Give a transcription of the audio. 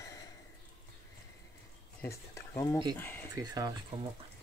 Este otro lomo. Y fijaos cómo.